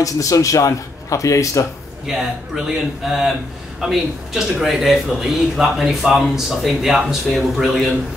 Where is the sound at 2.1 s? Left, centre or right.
Centre.